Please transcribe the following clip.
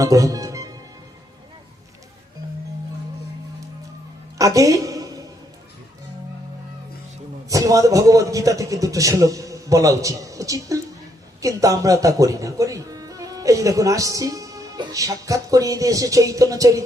গ্রন্থ। আগে শ্রীমদ্ ভগবদ গীতা থেকে দুটো শ্লোক বলা উচিত, উচিত না? কিন্তু আমরা তা করি না, করি? এই দেখুন আসছি, সাক্ষাৎ করিয়ে দিয়েছে চৈতন্য।